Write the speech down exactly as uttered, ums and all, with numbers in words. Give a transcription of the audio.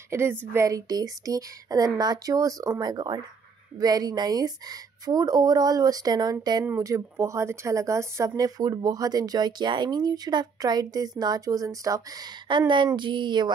It is very tasty. And then nachos, oh my God, very nice. Food overall was ten on ten. मुझे बहुत अच्छा लगा, सबने food बहुत enjoy किया। I mean, you should have tried this nachos and stuff. And then जी ये।